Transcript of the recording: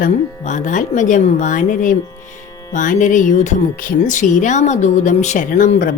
വാതാത്മജം വാനരയൂഥമുഖ്യം ശ്രീരാമദൂതം ശരണം.